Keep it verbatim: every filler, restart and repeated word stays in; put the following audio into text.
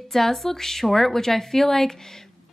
It does look short, which I feel like